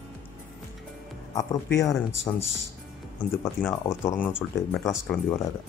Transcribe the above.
அப்புறம் PR and sons வந்து பார்த்திங்கன்னா அவர் தொடங்கணும்னு சொல்லிட்டு மெட்ராஸ் கிளம்பி வராரு.